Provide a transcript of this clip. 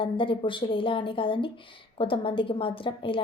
అందరి పురుషులు ఇలా అని కాదండి, కొంతమందికి మాత్రం ఇలా.